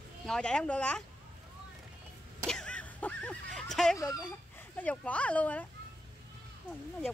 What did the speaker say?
Ngồi chạy không được hả? Chạy không được, nó dục bỏ luôn rồi đó. Nó dục.